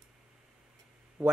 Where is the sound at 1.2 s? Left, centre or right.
Right.